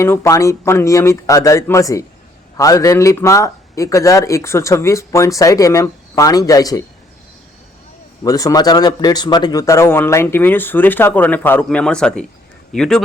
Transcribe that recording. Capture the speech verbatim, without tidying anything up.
નું પાણી પણ નિયમિત આધારિત મળશે. હાલ રેનલીફમાં એક હજાર એકસો છવ્વીસ પોઈન્ટ સાઠ એમએમ પાણી જાય છે. વધુ સમાચારો અને અપડેટ્સ માટે જોતા રહો online TV news, Suresh Thakor અને ફારૂક મેમણ સાથે યુટ્યુબ.